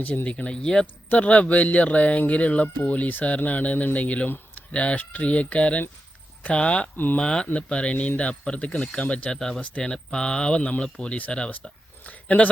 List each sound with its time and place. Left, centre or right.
0.3 s speech: left
6.9 s speech: left
7.2 s speech: centre